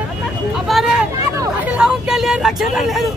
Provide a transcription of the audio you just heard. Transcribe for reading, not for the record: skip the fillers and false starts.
हमारे महिलाओं के लिए రక్షణ లేదు.